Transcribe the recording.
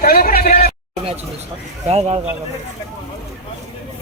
చదువుకున్న పిల్లల. రాదు రాదు రాదు.